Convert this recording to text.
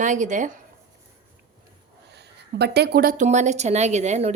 ಚೆನ್ನಾಗಿದೆ. ಬಟ್ಟೆ ಕೂಡ ತುಂಬಾ ಚೆನ್ನಾಗಿದೆ ನೋಡಿ.